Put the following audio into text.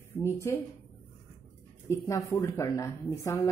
नीचे इतना फोल्ड करना है, निशान।